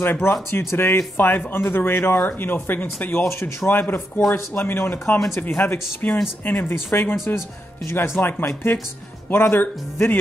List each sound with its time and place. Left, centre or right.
0.0 s speech: left
3.3 s speech: left